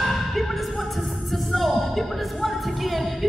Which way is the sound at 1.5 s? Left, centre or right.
Centre.